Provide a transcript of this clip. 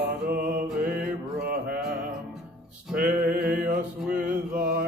Of Abraham, stay us with thy